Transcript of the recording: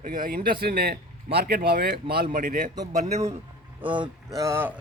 ઇન્ડસ્ટ્રીને market ભાવે માલ મળી રહે. તો બંનેનું.